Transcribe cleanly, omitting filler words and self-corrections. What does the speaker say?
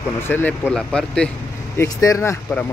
Conocerle por la parte externa para